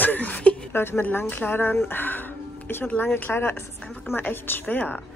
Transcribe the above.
Leute mit langen Kleidern, ich und lange Kleider, es ist einfach immer echt schwer.